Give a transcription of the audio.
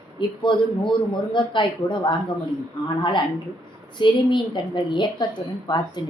இப்போது 100 முருங்கைக்காய் கூட வாங்க முடியும். ஆனால் அன்று சிறுமியின் கண்கள் ஏக்கத்துடன் பார்த்து.